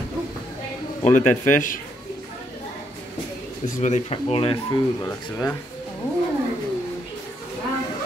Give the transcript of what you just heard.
All the dead fish. This is where they prep all their food, by the looks of it. Oh.